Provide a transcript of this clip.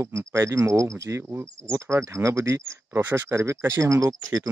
पहली मो हुची वो थोड़ा ढंग बदी प्रोसेस करबे कशी हम लोग खेतों।